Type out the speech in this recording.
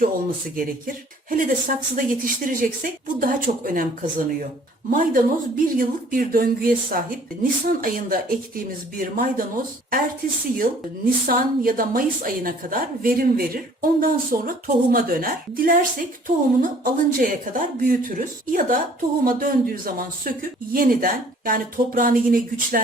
Olması gerekir. Hele de saksıda yetiştireceksek bu daha çok önem kazanıyor. Maydanoz bir yıllık bir döngüye sahip. Nisan ayında ektiğimiz bir maydanoz ertesi yıl Nisan ya da Mayıs ayına kadar verim verir. Ondan sonra tohuma döner. Dilersek tohumunu alıncaya kadar büyütürüz ya da tohuma döndüğü zaman söküp yeniden, yani toprağını yine güçlendiririz.